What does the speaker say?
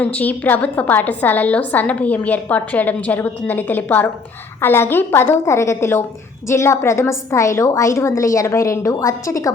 నుంచి ప్రభుత్వ పాఠశాలల్లో సన్నబియ్యం ఏర్పాటు చేయడం జరుగుతుందని తెలిపారు. అలాగే 10వ తరగతిలో జిల్లా ప్రథమ స్థాయిలో 582 అత్యధిక.